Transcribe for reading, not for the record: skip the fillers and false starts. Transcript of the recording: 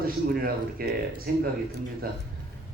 받으신 분이라고 이렇게 생각이 듭니다.